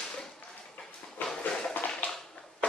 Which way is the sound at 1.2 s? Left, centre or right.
Left.